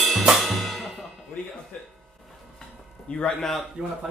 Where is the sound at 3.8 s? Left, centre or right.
Centre.